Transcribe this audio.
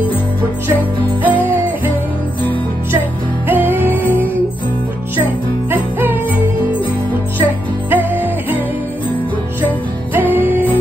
For change, for change, for change, for change, for change.